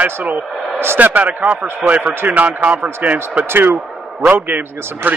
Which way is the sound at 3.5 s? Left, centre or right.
Right.